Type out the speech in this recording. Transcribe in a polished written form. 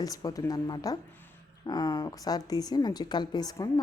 తెలిసిపోతుంది అనమాట. ఒకసారి తీసి మంచిగా కలిపేసుకొని.